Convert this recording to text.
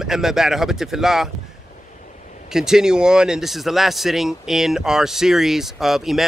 Amma ba'd, Habati fillah. Continue on, and this is the last sitting in our series of Imam.